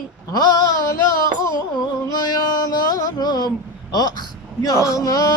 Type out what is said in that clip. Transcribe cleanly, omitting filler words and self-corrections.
Hala ona yanarım. Ah yanarım.